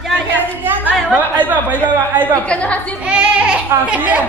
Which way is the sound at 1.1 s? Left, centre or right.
Right.